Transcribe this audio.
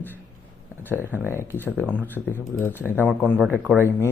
আচ্ছা, এখানে একই সাথে অন হচ্ছে দেখে বোঝা যাচ্ছে না। এটা আমার কনভার্টেড করা ইমেজ।